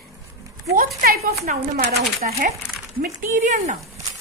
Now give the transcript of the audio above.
Fourth type of noun हमारा होता है मटेरियल नाउन।